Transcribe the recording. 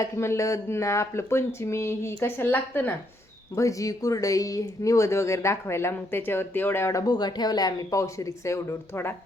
की म्हणलं ना आपलं पंचमी ही कशाला लागतं ना, भजी कुरडई निवद वगैरे दाखवायला. मग त्याच्यावरती एवढा एवढा भोगा ठेवलाय आम्ही पावशेरीचा एवढं एवढं थोडा.